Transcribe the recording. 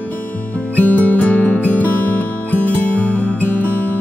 (no speech)